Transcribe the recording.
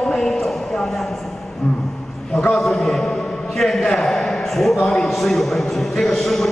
会走掉这样子。嗯，我告诉你，现在厨房里是有问题，这个师傅。